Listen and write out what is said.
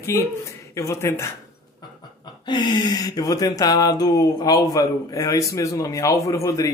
Aqui eu vou tentar. Eu vou tentar lá do Álvaro, é isso mesmo o nome, Álvaro Rodrigues.